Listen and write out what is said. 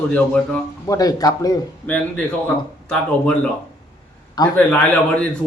ตัวเดียวหมดเนาะ บ่ได้กลับเลย แม่นเด็กเขาก็ตัดออกหมดหรอก เอา เฮ็ดไปหลายแล้วบ่ได้